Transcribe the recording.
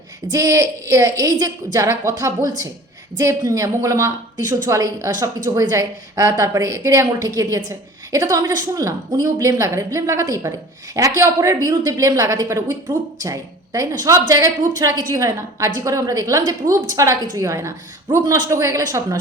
যে এই যে যারা কথা বলছে যে মঙ্গলমা ত্রিশূল ছোঁয়ালেই সব কিছু হয়ে যায়, তারপরে কেড়ে আঙুল ঠেকিয়ে দিয়েছে, এটা তো আমি শুনলাম, উনিও ব্লেম লাগালেন, ব্লেম লাগাতেই পারে, একে অপরের বিরুদ্ধে ব্লেম লাগাতেই পারে, উইথ প্রুফ চাই, তাই না? সব জায়গায় প্রুফ ছাড়া কিছুই হয় না। আরজি করে আমরা দেখলাম যে প্রুফ ছাড়া কিছুই হয় না, প্রুফ নষ্ট হয়ে গেলে সব নষ্ট।